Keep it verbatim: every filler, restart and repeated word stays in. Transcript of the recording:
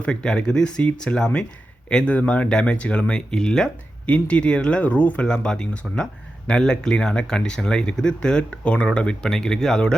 பர்ஃபெக்டாக இருக்குது. சீட்ஸ் எல்லாமே எந்த விதமான டேமேஜ்களுமே இல்லை. இன்டீரியரில் ரூஃப் எல்லாம் பார்த்தீங்கன்னு சொன்னால் நல்ல க்ளீனான கண்டிஷனில் இருக்குது. தேர்ட் ஓனரோட விற்பனைக்கு இருக்குது. அதோட.